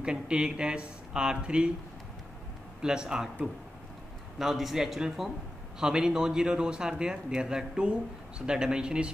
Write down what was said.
Can take as R3 plus R2. Now this is echelon form. How many non-zero rows are there? There are 2, so the dimension is